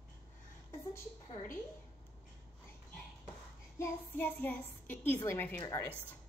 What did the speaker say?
Isn't she pretty? Yay. Yes, yes, yes. Easily my favorite artist.